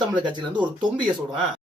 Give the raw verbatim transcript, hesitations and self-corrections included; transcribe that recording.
தமிழர் கட்சியில இருந்து ஒரு தொம்பிய சொல்றான்.